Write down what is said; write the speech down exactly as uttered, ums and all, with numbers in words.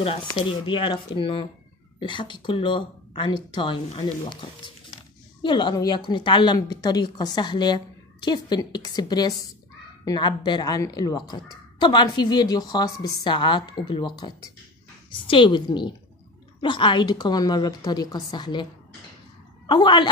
على السريع بيعرف إنه الحكي كله عن ال time، عن الوقت. يلا أنا وياكم نتعلم بطريقة سهلة كيف بنكسبرس، نعبر عن الوقت. طبعا في فيديو خاص بالساعات وبالوقت. Stay with me. راح أعيده كمان مرة بطريقة سهلة أو على.